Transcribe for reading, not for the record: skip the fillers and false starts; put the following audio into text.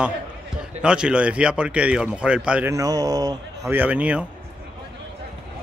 No, si lo decía porque digo, a lo mejor el padre no había venido.